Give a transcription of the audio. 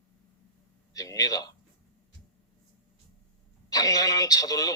됩니다. 단단한 차돌로.